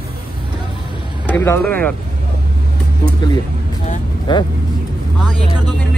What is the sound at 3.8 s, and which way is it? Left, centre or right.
Speech, centre.